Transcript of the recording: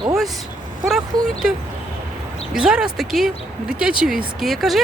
Ось, порахуйте. І зараз такі дитячі візки. Я кажу,